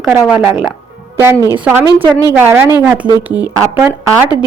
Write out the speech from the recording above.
करावा लागला. त्यांनी स्वामींचरणी गाराणे घातले की आपण 8.